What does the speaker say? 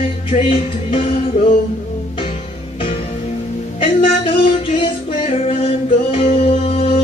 Train tomorrow, and I know just where I'm going.